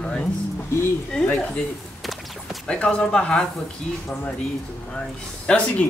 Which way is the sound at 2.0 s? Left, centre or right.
Centre.